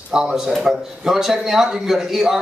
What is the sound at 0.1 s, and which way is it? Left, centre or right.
A man's voice, centre.